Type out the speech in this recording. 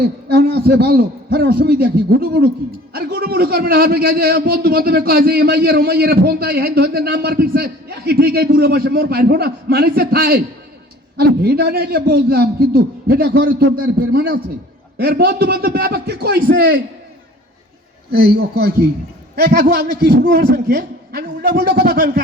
এখন আছে ভালো, আর অসুবিধা কি? গুডু বুড়ু কি? আর গুরু মুড়ু করবে না, হবে যে বন্ধু বান্ধবে কয় যে এমাইয়ের ওমাইয়ের ফোন দেয়, হ্যান ধন নাম্বার পিছে একই ঠিক এই বুড়ো বসে মোর পাইবো না মানে যে থাই। আরে হেডা নাইলে বললাম, কিন্তু হেডা করে তোর তার ফেরমান আছে। এর বন্ধু বান্ধব ব্যাপারকে কইছে। এই ও কয় কি? এ কাকু, আপনি কি শুরু হয়েছেন কে? আমি উল্টা পুল্টা কথা কন।